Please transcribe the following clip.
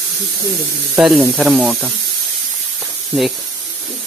पहले रिमोट देख।